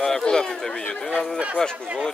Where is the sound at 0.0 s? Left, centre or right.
Centre.